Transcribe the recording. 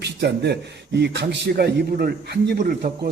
피자인데 이 강씨가 이불을 한 이불을 덮고.